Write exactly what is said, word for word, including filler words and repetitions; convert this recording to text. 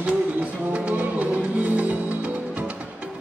Lórí Sanwó-Olú.